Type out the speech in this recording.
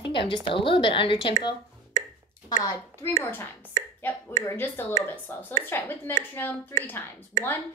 I think I'm just a little bit under tempo. Three more times. Yep, we were just a little bit slow. So let's try it with the metronome 3 times. 1,